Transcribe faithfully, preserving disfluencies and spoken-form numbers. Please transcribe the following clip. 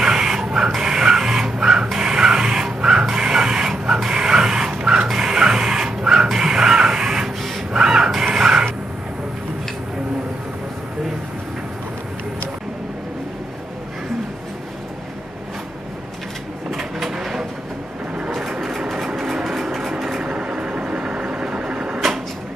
Практически можете посмотреть.